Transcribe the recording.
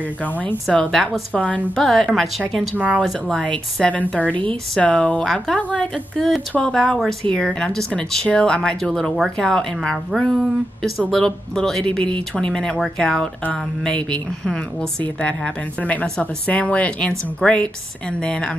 You're going. So that was fun, but my check-in tomorrow is at like 7:30, so I've got like a good 12 hours here, and I'm just gonna chill. I might do a little workout in my room, just a little itty bitty 20-minute workout, maybe. We'll see if that happens. I'm gonna make myself a sandwich and some grapes, and then I'm